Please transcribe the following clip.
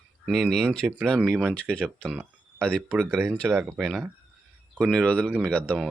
నేనేం చెప్పినా మీ మంచికే చెప్తున్నా. అది ఇప్పుడు గ్రహించలేకపోయినా కొన్ని రోజులకి మీకు అర్థమవుతుంది.